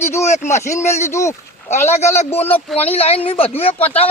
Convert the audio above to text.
દીધું, એક મશીન મેલ દીધું, અલગ અલગ બોરનો પોણી લાઈન મેં બધું એ પતાવ.